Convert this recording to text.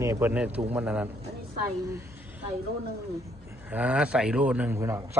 นี่เพิ่นในถุงมันอันนั้น อันนี้ใส่โลนึงนี่ ใส่โลหนึ่งพี่น้อง